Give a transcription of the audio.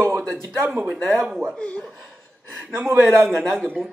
Mulowooza kitammwe bwe nayabuwala ne mubeera nga nange.